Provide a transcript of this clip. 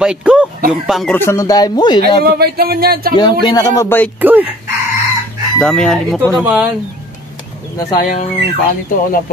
Bait ko. Yung pangkrus na dahil mo. Yun, Ay, mabait naman yan. Tsaka yung pinakamabait ko eh. Dami alim mo Ito ko. No? naman, nasayang paa nito. Oh,